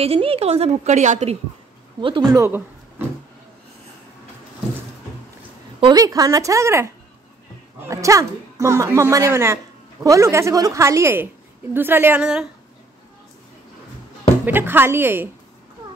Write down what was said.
Page नहीं है कौन सा भुक्कड़ यात्री, वो तुम लोग हो। वो भी खाना अच्छा लग रहा है। अच्छा मम्मा ने बनाया। खोलू कैसे खोलू? खाली है ये, दूसरा ले आना जरा बेटा, खाली है ये।